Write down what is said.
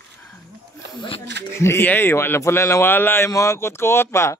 Ay, wala pala nawala yung mga kuot-kuot ba?